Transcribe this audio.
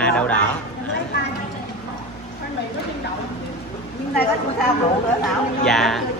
Đậu đỏ. Đây có sao rượu nữa Thảo? Dạ.